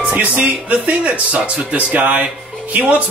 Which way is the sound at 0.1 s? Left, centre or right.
Right.